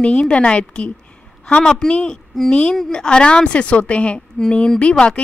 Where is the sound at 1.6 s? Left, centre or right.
Centre.